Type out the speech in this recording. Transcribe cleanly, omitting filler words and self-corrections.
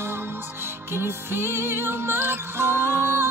Can you feel my pulse?